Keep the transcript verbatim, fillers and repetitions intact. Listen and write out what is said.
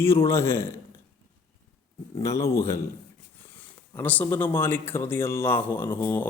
ஈருலக நலவுகள். அனஸ் இப்னு மாலிக் ரதியல்லாஹு அன்ஹு.